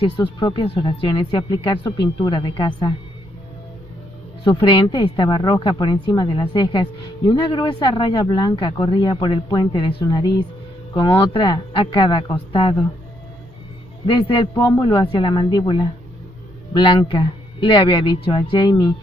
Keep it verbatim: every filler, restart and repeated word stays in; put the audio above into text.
Sus propias oraciones y aplicar su pintura de casa. Su frente estaba roja por encima de las cejas y una gruesa raya blanca corría por el puente de su nariz, con otra a cada costado, desde el pómulo hacia la mandíbula. Blanca, le había dicho a Jamie.